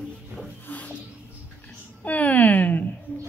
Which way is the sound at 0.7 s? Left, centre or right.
Left.